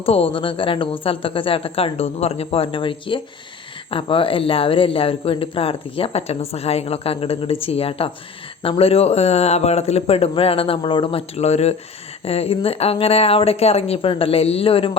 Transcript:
തോന്നണം. 2-3 സ്ഥലത്തൊക്കെ ചേട്ടൻ കണ്ടു എന്ന് പറഞ്ഞു പോരുന്ന വഴിക്ക്. അപ്പോൾ എല്ലാവരും എല്ലാവർക്കും വേണ്ടി പ്രാർത്ഥിക്കുക, പറ്റുന്ന സഹായങ്ങളൊക്കെ അങ്ങോട്ടും ഇങ്ങോട്ടും ചെയ്യാം കേട്ടോ. നമ്മളൊരു അപകടത്തിൽ പെടുമ്പോഴാണ് നമ്മളോട് മറ്റുള്ളവർ ഇന്ന് അങ്ങനെ അവിടെയൊക്കെ ഇറങ്ങിയപ്പോഴുണ്ടല്ലോ എല്ലാവരും.